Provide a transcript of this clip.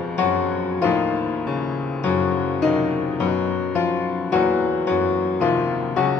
(no speech)